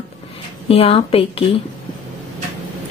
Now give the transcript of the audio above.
यापैकी.